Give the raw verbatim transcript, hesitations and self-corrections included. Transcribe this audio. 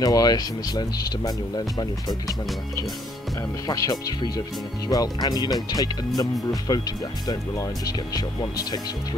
No I S in this lens, just a manual lens, manual focus, manual aperture. Um, the flash helps to freeze everything up as well, and you know, take a number of photographs. Don't rely on just getting the shot once, take sort of three.